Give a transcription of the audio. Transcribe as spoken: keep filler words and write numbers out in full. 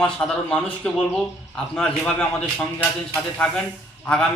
সাধারণ মানুষকে বলবো, আপনারা যেভাবে আমাদের সঙ্গে আছেন, সাথে থাকেন। আগামী।